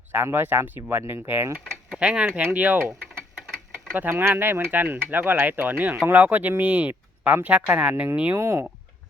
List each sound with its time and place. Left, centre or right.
0.1 s speech: right
2.0 s speech: centre
3.9 s speech: right
8.4 s speech: right